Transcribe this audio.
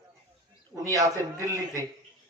উনি আছেন দিল্লিতে।